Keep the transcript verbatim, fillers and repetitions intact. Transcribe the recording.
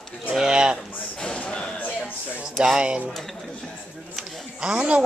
Yeah. It's dying. I don't know.